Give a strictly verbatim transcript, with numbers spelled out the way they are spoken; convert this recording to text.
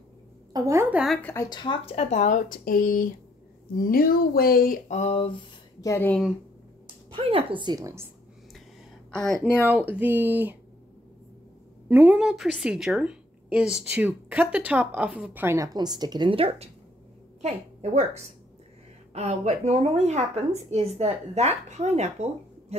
A while back, I talked about a new way of getting pineapple seedlings. Uh, now, the normal procedure is to cut the top off of a pineapple and stick it in the dirt. Okay, it works. Uh, what normally happens is that that pineapple